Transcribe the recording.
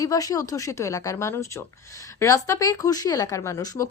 আদিবাসী অধ্যুষিত এলাকার মানুষজন। রাস্তা পেয়ে খুশি এলাকার মানুষ।